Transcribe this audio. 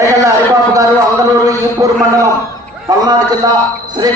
హరిబాబు గారు, అంగలూరు, ఈపూరు మండలం, పల్నాడు జిల్లా, శ్రీ.